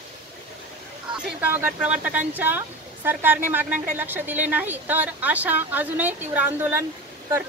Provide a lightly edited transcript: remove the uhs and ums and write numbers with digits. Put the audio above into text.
सेविका व गटप्रवर्तकांच्या सरकारने मागण्यांकडे लक्ष दिले नाही तर आशा अजूनही तीव्र आंदोलन करतील.